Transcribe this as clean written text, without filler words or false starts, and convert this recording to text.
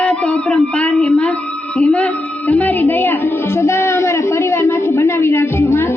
તો અપરંપાર હે માં. હે માં, તમારી દયા સદા અમારા પરિવારમાંથી બનાવી રાખજો માં.